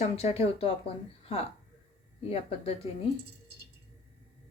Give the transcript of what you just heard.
चमचा ठेवतो आपण हा, या पद्धतीने.